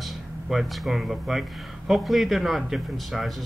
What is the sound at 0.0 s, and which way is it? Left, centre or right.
A man's voice, centre.